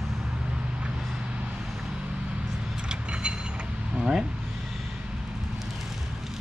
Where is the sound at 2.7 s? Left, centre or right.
Right.